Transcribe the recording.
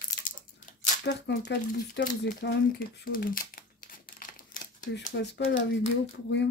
J'espère qu'en 4 boosters, j'ai quand même quelque chose. Que je fasse pas la vidéo pour rien.